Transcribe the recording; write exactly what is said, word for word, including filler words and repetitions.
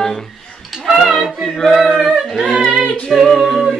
Happy birthday to